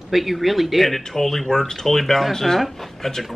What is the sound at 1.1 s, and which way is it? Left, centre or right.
Speech, centre.